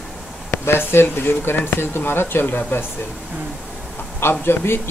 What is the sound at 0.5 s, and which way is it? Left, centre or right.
Speech, left.